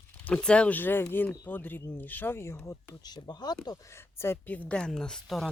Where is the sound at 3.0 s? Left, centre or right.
Left.